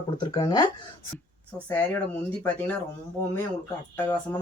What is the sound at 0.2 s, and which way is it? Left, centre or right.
Speech, centre.